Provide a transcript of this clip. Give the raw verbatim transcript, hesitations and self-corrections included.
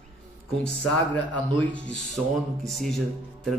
Consagra a noite de sono, que seja tranquila.